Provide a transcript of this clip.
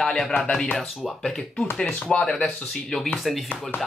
Italia avrà da dire la sua, perché tutte le squadre adesso sì, le ho viste in difficoltà.